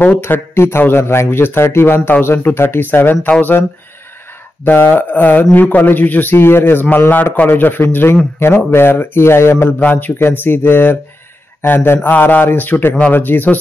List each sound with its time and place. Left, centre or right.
0.0 s a man's voice: left
2.0 s a man's voice: left
4.6 s a man's voice: left
9.8 s a man's voice: left